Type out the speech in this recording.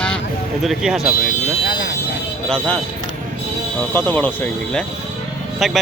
এ দুটো কি হাঁস আপনার? এ দুটো রাজহাঁস। কত বড় সেই এগুলা? থাক।